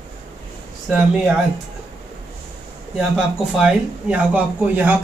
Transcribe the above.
समिअत, यहाँ पर आपको फ़ाइल, यहाँ को आपको यहाँ।